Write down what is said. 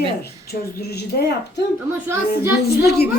Çözdürücüde yaptım. Ama şu an sıcak güzel Buzlu gibi.